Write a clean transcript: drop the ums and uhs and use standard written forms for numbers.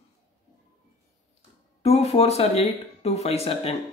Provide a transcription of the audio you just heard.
2 4s are 8, 2 5s are 10.